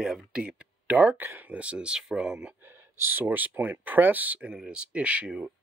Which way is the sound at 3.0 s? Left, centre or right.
Right.